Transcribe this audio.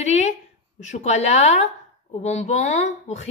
وشوكولا وبونبون.